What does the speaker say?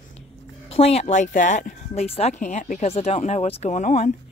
plant like that. At least I can't, because I don't know what's going on.